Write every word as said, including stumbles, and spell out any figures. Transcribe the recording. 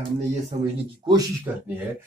हमने ये समझने की कोशिश करनी है।